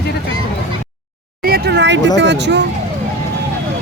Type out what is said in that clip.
যেটা চট্টগ্রাম। এই একটা রাইড দেখতে পাচ্ছ।